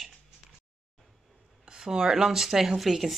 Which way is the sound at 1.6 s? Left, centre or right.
Right.